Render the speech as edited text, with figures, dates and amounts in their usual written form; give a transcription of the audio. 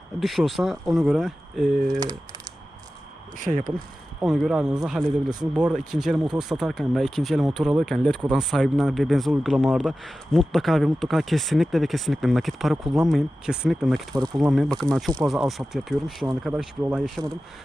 Düşüyorsa ona göre şey yapın. Ona göre aranızda halledebilirsiniz. Bu arada ikinci el motor satarken veya ikinci el motor alırken Letgo'dan, sahibinden ve benzer uygulamalarda mutlaka ve mutlaka kesinlikle ve kesinlikle nakit para kullanmayın. Kesinlikle nakit para kullanmayın. Bakın ben çok fazla al sat yapıyorum. Şu ana kadar hiçbir olay yaşamadım.